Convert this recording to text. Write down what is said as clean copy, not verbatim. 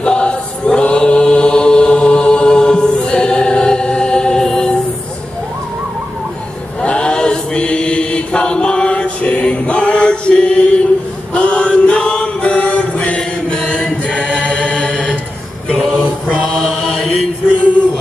Us roses. As we come marching, marching, unnumbered women dead go crying through.